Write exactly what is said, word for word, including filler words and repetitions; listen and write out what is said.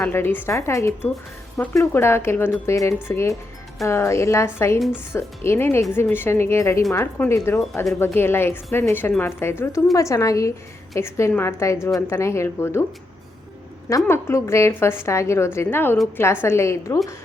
Already start ಆಗಿತ್ತು. ಮಕ್ಕಳು ಕೂಡ ಕೆಲವೊಂದು ಪೇರೆಂಟ್ಸ್ಗೆ ಎಲ್ಲ ಸೈನ್ಸ್ ಏನೇನು ಎಕ್ಸಿಬಿಷನ್ಗೆ ರೆಡಿ ಮಾಡ್ಕೊಂಡಿದ್ರು, ಅದ್ರ ಬಗ್ಗೆ ಎಲ್ಲ ಎಕ್ಸ್ಪ್ಲನೇಷನ್ ಮಾಡ್ತಾಯಿದ್ರು. ತುಂಬ ಚೆನ್ನಾಗಿ ಎಕ್ಸ್ಪ್ಲೇನ್ ಮಾಡ್ತಾಯಿದ್ರು ಅಂತಲೇ ಹೇಳ್ಬೋದು. ನಮ್ಮ ಮಕ್ಕಳು ಗ್ರೇಡ್ ಫಸ್ಟ್ ಆಗಿರೋದ್ರಿಂದ ಅವರು ಕ್ಲಾಸಲ್ಲೇ ಇದ್ದರು.